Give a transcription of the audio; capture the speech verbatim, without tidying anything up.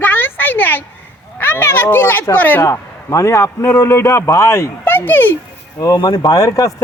গালে চাই নাই। আপনি আবার কি লাইভ করেন? আচ্ছা, আচ্ছা। মানে আপনার হলো এটা ভাই। তাই কি? ও মানে ভাইয়ের কাছ।